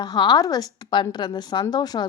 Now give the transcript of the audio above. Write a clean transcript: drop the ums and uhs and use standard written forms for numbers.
Harvest பண்ற அந்த சந்தோஷம்.